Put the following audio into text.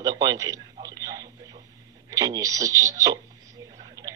的观点，吉尼斯之作。